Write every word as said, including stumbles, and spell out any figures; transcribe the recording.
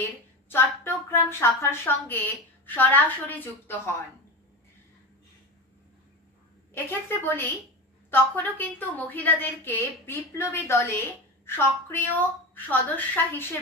চট্টগ্রাম শাখার সঙ্গে সরাসরি যুক্ত হন। এক্ষেত্রে বলি, তখনও কিন্তু মহিলাদেরকে বিপ্লবী দলে সক্রিয় সদস্যা হিসেবে।